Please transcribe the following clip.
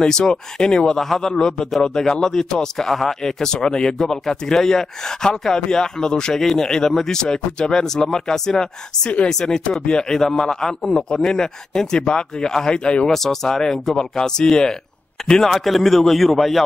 In wadahadal loo bedelo dagaaladii tooska ahaa ee ka soconaya gobolka Tigreeya, halka Abiy Axmed uu sheegay in ciidamadiisu ay ku jabeen, islamarkaasina si aysan Etoobiya ciidamo la'aan u noqonin intii baaqiga ahayd ay uga soo saareen gobolkaasi. Dhinaca kale, Midowda Yurub ayaa.